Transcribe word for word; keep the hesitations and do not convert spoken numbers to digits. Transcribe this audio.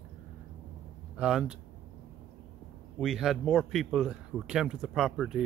And we had more people who came to the property.